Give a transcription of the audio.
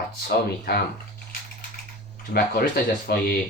A co mi tam? Trzeba korzystać ze swojej.